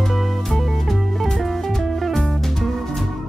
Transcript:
(no speech)